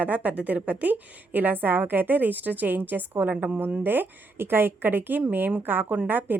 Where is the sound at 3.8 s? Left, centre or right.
Right.